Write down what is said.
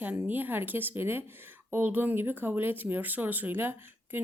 Niye herkes beni olduğum gibi kabul etmiyor sorusuyla.